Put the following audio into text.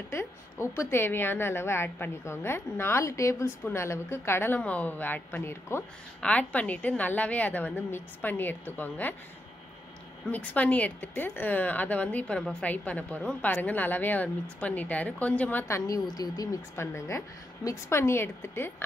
உப்பு தேவையான அளவு ஆட் பண்ணிக்கோங்க. 4 டேபிள் ஸ்பூன் அளவுக்கு கடலை மாவு ஆட் பண்ணியிருக்கோம். ஆட் பண்ணிவிட்டு நல்லாவே அதை வந்து மிக்ஸ் பண்ணி எடுத்துக்கோங்க. மிக்ஸ் பண்ணி எடுத்துட்டு அதை வந்து இப்போ நம்ம ஃப்ரை பண்ண போகிறோம். பாருங்கள், நல்லாவே அவர் மிக்ஸ் பண்ணிட்டாரு. கொஞ்சமாக தண்ணி ஊற்றி ஊற்றி மிக்ஸ் பண்ணுங்க. மிக்ஸ் பண்ணி எடுத்துட்டு